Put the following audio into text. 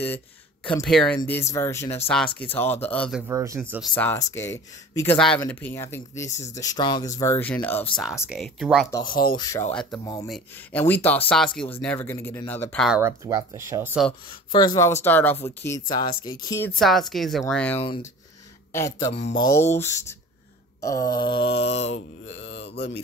Comparing this version of Sasuke to all the other versions of Sasuke, because I have an opinion. I think this is the strongest version of Sasuke throughout the whole show at the moment. And we thought Sasuke was never going to get another power up throughout the show. So first of all, we'll start off with Kid Sasuke. Kid Sasuke is around at the most, let me